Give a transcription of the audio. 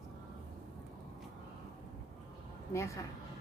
เนี่ยค่ะ